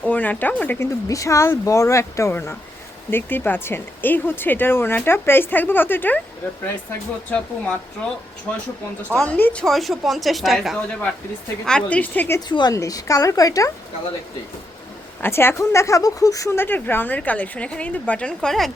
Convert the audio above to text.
ওড়নাটা, ওটা কিন্তু বিশাল বড় একটা ওড়না, দেখতেই পাচ্ছেন। এই হচ্ছে এটার ওড়নাটা। প্রাইস থাকবে কত এটার? এটা প্রাইস থাকবে হচ্ছে আপু মাত্র 650 টাকা। অনলি 650 টাকা। সাইজ দেওয়া যাবে 38 থেকে 38 থেকে 44। কালার কয়টা? কালার একটাই। আচ্ছা, এখন দেখাবো খুব সুন্দর একটা গ্রাউন্ডের কালেকশন। এখানে কিন্তু বাটন করা।